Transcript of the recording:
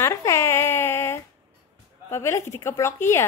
Marvel. Papi lagi dikeploki ya?